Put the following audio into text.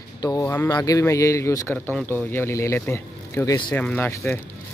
तो हम आगे भी मैं ये यूज़ करता हूँ, तो ये वाली ले लेते हैं क्योंकि इससे हम नाश्ते।